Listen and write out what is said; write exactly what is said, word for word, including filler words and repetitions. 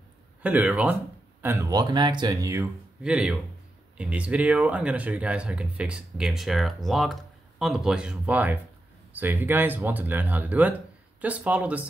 Hello everyone, and welcome back to a new video. In this video, I'm gonna show you guys how you can fix GameShare locked on the PlayStation five. So if you guys want to learn how to do it, just follow the